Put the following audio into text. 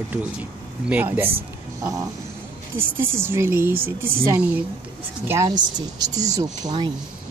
To make that? Oh, this is really easy. This is only a garter stitch. This is all plain.